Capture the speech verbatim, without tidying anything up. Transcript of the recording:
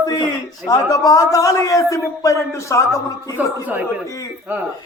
శాఖ భాగాలు వేసి ముప్పై రెండు శాఖములు కీమ కీమ కొట్టి. ఆ.